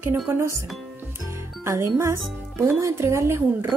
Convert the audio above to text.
Que no conocen. Además, podemos entregarles un